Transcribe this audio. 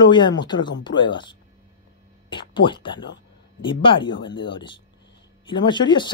Lo voy a demostrar con pruebas expuestas, ¿no? De varios vendedores. Y la mayoría.